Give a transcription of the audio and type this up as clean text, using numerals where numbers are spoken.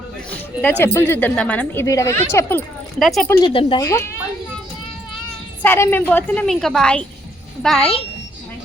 దా చెప్పులు చూద్దాం దా మనం. ఈ వీడ పెట్టి చెప్పులు, దా చెప్పులు చూద్దాం దా. ఇగో సరే మేము పోతున్నాం ఇంకా, బాయ్ బాయ్.